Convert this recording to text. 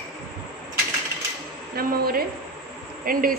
நம்ம ஒரு 2.